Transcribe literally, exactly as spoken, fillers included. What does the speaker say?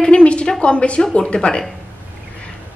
এখানে মিষ্টিটা কম বেশিও করতে পারেন।